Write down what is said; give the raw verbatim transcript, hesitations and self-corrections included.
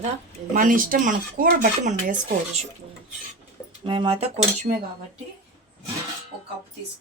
మన ఇష్టం, మన కూర బట్టి మనం వేసుకోవచ్చు. మేమైతే కొంచెమే కాబట్టి ఒక కప్పు తీసుకు.